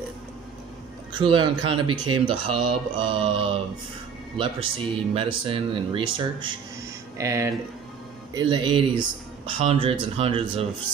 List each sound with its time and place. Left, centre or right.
1.1 s speech: centre